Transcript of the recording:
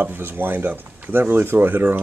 Of his windup. Could that really throw a hitter off?